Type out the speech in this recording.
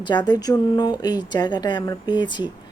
যাদের জন্য এই জায়গাটায় আমরা পেয়েছি।